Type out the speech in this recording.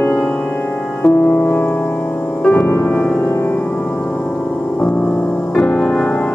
(no speech)